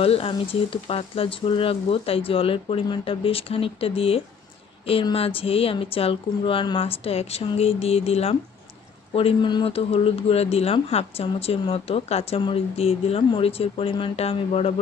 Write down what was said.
আমি যেহেতু পাতলা ঝোল রাখবো তাই জলের পরিমাণটা বেশ খানিকটা দিয়ে এর মাঝেই আমি চাল কুমড়ো আর মাছটা একসঙ্গেই দিয়ে দিলাম। পরিমাণ মতো হলুদ গুঁড়া দিলাম, হাফ চামচের মতো কাঁচামরিচ দিয়ে দিলাম। মরিচের পরিমাণটা আমি বরাবর।